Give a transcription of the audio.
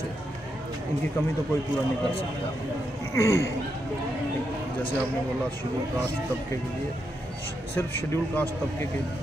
इनकी कमी तो कोई पूरा नहीं कर सकता। जैसे आपने बोला शेड्यूल कास्ट तबके के लिए, सिर्फ शेड्यूल कास्ट तबके के।